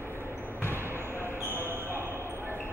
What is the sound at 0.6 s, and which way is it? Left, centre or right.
Basketball bounce, left.